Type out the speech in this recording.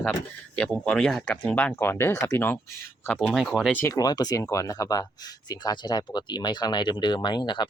ครับเดี๋ยวผมขออนุญาตกลับถึงบ้านก่อนเด้อครับพี่น้องครับผมให้ขอได้เช็ค100%ก่อนนะครับว่าสินค้าใช้ได้ปกติไหมข้างในเดิมๆไหมนะครับ